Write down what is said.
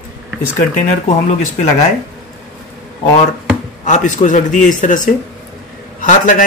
इस कंटेनर को हम लोग इस पे लगाए और आप इसको रख दिए इस तरह से, हाथ लगाए।